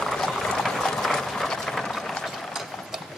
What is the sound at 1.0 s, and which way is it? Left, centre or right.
Clip-clop, centre.